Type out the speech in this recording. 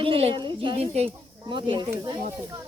Dini le, di din tei. Din tei.